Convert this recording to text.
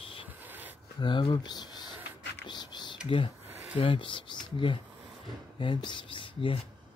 Bravo pis pis. Pis pis gel. Gel pis pis gel. Gel pis pis gel.